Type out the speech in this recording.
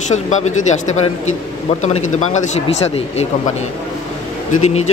নিজস্বভাবে যদি আসতে পারেন, বর্তমানে কিন্তু বাংলাদেশে ভিসা দেয় এই কোম্পানি। যদি।